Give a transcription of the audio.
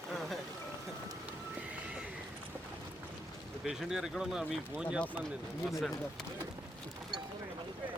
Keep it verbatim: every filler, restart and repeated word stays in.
Patient గారు ఎక్కడ ఉన్నారు? మీకు ఫోన్ చేస్తున్నాను నేను. నమస్తే.